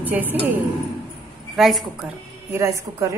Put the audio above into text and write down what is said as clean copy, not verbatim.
వచ్చేసి rice cooker. ఈ rice కుక్కర్లో.